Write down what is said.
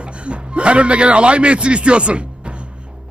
Her önüne gelen alay mı etsin istiyorsun?